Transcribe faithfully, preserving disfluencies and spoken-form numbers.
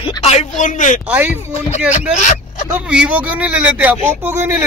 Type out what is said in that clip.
IPhone में। IPhone के अंदर तो वीवो क्यों नहीं ले लेते आप, ओप्पो क्यों नहीं ले?